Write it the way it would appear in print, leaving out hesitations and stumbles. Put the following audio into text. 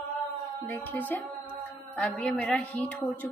देख लीजिए अब ये मेरा हीट हो चुका।